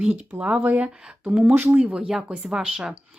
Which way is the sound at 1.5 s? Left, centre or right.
Right.